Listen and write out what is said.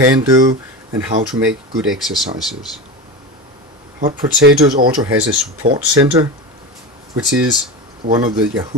Can do and how to make good exercises. Hot Potatoes also has a support center, which is one of the Yahoo.